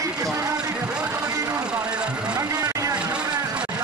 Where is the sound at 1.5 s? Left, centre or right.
Centre.